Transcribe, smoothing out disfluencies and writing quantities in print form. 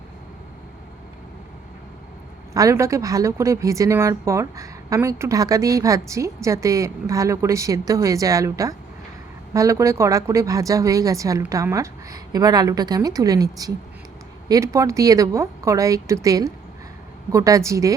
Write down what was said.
আলুটাকে ভালো করে ভেজে নেওয়ার পর আমি একটু ঢাকা দিয়েই ভাজছি যাতে ভালো করে সেদ্ধ হয়ে যায় আলুটা। ভালো করে কড়া করে ভাজা হয়ে গেছে আলুটা আমার। এবার আলুটাকে আমি তুলে নিচ্ছি। এরপর দিয়ে দেবো কড়াই একটু তেল, গোটা জিরে।